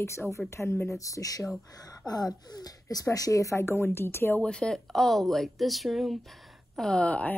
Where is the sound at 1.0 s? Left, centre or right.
Left.